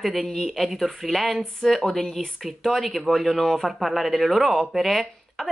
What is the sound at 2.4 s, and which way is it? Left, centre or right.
Speech, centre.